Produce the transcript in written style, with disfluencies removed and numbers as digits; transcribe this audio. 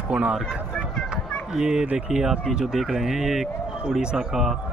कोणार्क। ये देखिए आप, ये जो देख रहे हैं ये उड़ीसा का।